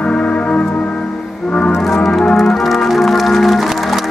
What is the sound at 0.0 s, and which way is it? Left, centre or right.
Music, left.